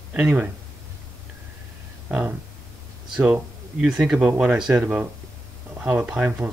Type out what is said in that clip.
Anyway, so you think about what I said about how a PinePhone